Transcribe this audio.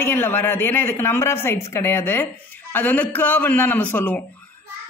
பாலிகனில் வராது. ஏன்னா இதுக்கு number of sides கிடையாது. அது வந்து கர்வ்னு தான் நம்ம சொல்லுவோம்.